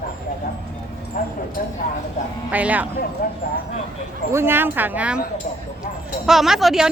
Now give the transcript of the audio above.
ไปแล้ว อุ้ยงามค่ะงาม พอมาตัวเดียว